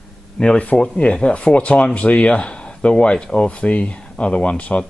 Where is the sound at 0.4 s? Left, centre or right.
Centre.